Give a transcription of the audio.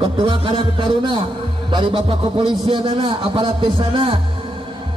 Ketua Karang Taruna, dari Bapak Kepolisian anak, aparat desana.